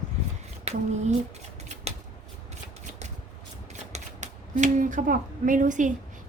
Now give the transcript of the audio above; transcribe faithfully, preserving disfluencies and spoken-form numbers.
ตรงนี้ อืมเขาบอกไม่รู้สิ